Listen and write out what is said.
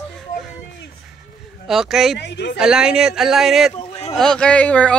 Okay, align it, align it. Okay, we're